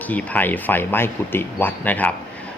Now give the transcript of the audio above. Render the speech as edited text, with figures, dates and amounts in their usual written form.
คีภัยไฟไหม้กุฏิวัดนะครับ